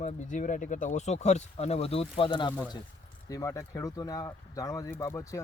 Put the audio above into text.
બીજી વેરાયટી કરતાં ઓછો ખર્ચ અને વધુ ઉત્પાદન આપે છે. તે માટે ખેડૂતોને આ જાણવા જેવી બાબત છે.